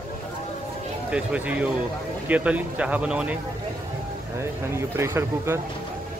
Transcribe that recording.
त्यसपछि यो केतली चाहा बनाउने है, अनि यो प्रेसर कुकर।